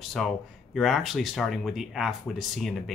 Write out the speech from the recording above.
So you're actually starting with the f with a c in the